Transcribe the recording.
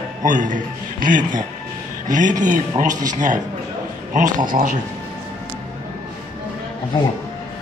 Ой, летние. Летние просто снять, просто отложить. Вот.